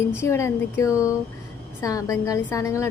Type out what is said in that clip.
ലിൻഷി ഇവിടെ എന്തൊക്കെയോ ബംഗാളി സാധനങ്ങൾ.